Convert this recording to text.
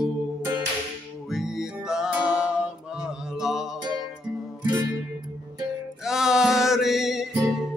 Juwita malam dari.